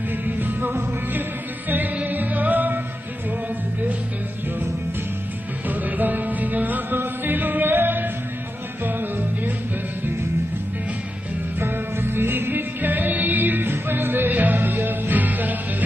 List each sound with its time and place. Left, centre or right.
0.3 s music: right
2.0 s music: right
5.7 s music: right
11.6 s music: right